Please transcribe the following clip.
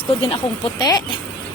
Gusto din akong puti.